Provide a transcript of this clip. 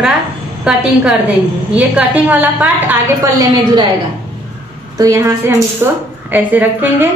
Cutting कर देंगे। ये कटिंग वाला पार्ट आगे पल्ले में जुड़ाएगा, तो यहाँ से हम इसको ऐसे रखेंगे।